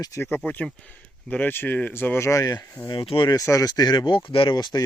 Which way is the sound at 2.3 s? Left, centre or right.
Left.